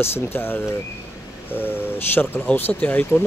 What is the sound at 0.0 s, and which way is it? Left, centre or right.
Speech, left.